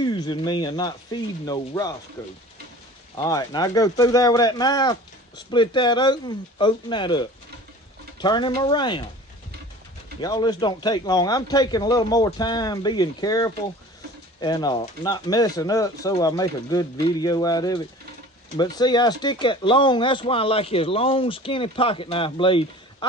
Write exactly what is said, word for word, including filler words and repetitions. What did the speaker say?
Using me and not feeding no Roscoe. All right, now I go through there with that knife, split that open, open that up. Turn him around. Y'all, this don't take long. I'm taking a little more time being careful and uh, not messing up so I make a good video out of it. But see, I stick that long, that's why I like his long, skinny pocket knife blade.